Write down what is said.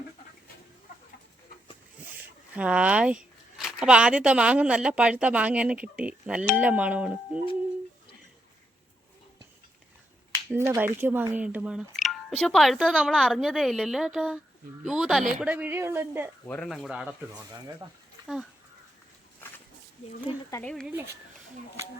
Hi. അപ്പോൾ ആദ്യത്തെ മാങ്ങ നല്ല പഴുത്ത മാങ്ങ തന്നെ കിട്ടി. നല്ല മണമാണ്. നല്ല വരിക്ക മാങ്ങയുണ്ട് മണം. പക്ഷെ പഴുത്തത് നമ്മൾ അറിഞ്ഞതേ ഇല്ലല്ലോ ഏട്ടാ. യൂ തലേ കൂടെ വീഴിയുള്ളൂ എന്റെ. ഒരെണ്ണം കൂടെ അടത്ത് നോക്കാം കേട്ടാ. ആ. തലേ വീഴില്ലേ?